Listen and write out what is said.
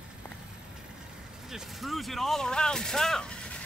Just cruise it all around town.